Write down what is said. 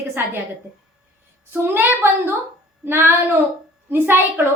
ಸಾಧ್ಯ ಆಗುತ್ತೆ. ಸುಮ್ಮನೆ ಬಂದು ನಾನು ನಿಸ್ಸಹಾಯಕಳು.